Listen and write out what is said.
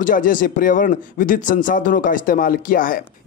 ऊर्जा जैसे पर्यावरण विद्युत संसाधनों का इस्तेमाल किया है।